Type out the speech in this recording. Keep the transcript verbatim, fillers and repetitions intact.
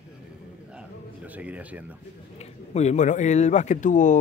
Eh, y lo seguiré haciendo. Muy bien, bueno, el básquet tuvo